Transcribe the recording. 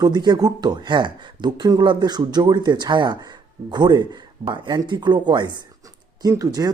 দিকে ঘুরতো? হ্যাঁ, দক্ষিণ গোলার্ধের সূর্যঘড়িতে ছায়া ঘোরে বা অ্যান্টিক্লকওয়াইজ, কিন্তু যেহেতু